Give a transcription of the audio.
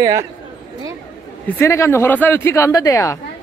Ya. Ne? Hüseyin Agam'da horoza ötki kanda de ya.